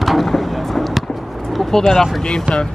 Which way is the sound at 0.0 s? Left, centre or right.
Centre.